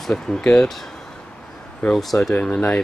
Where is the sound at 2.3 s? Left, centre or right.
Left.